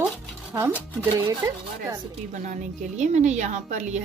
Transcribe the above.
हम great recipe बनाने के लिए मैंने यहाँ पर लिया।